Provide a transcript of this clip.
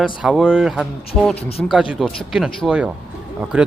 4월 한 초 중순까지도 춥기는 추워요. 그래도.